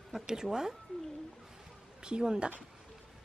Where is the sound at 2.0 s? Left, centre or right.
Centre.